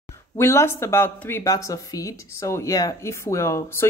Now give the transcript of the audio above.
We lost about 3 bags of feed. So yeah, if we're so.